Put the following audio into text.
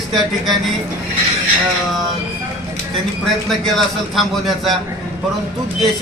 त्या ठिकाणी त्यांनी प्रयत्न केला असेल थांबवण्याचा, परंतु देश.